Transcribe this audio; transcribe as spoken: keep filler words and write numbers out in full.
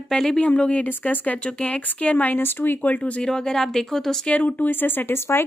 पहले भी हम लोग ये डिस्कस कर चुके हैं, x square minus two equal to zero। अगर आप देखो तो square root two इसे सेटिस्फाई।